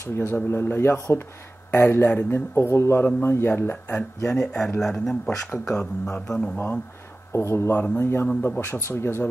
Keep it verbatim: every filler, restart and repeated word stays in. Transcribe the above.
Gəzə bilərlər, yaxud ərlərinin oğullarından, yəni ərlərinin başqa qadınlardan olan oğullarının yanında başı açıq gəzə.